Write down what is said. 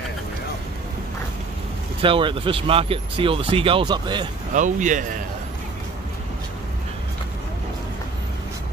You tell we're at the fish market, see all the seagulls up there? Oh yeah.